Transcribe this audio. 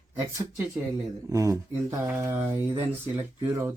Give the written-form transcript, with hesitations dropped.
Except చేయలేదు. ఇంత ఇదని ఇలా క్యూర్ అవుతుంది.